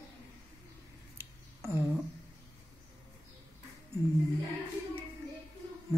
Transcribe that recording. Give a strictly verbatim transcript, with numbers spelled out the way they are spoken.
Uh, mm,